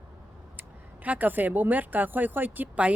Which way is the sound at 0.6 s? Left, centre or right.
Right.